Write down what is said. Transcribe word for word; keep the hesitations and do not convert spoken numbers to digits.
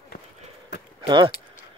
Huh?